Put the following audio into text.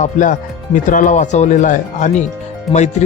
आपल्या मित्राला वाचवलेला आहे आणि मैत्री.